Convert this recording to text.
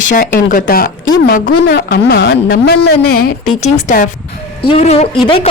ವಿಷಯ ಏನ್ ಗೊತ್ತಾ? ಈ ಮಗುನ ಅಮ್ಮ ನಮ್ಮಲ್ಲೇ ಟೀಚಿಂಗ್ ಸ್ಟಾಫ್. ಇವರು ಇದೇ.